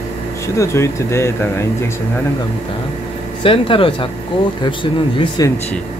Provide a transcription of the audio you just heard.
Pseudo joint 내에다가 injection 하는 겁니다. 센터로 잡고 depth는 1cm.